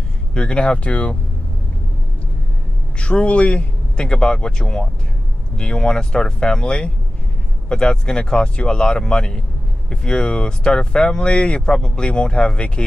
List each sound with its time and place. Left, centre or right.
0.3 s speech: centre
3.0 s speech: left